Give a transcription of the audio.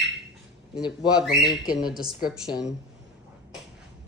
We'll have the link in the description.